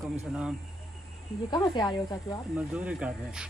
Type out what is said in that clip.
सलाम। ये कहाँ से आ रहे हो चाचू आप? मजदूरी कर रहे हैं।